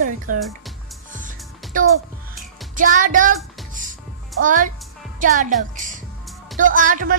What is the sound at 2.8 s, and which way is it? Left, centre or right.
A woman's voice, right.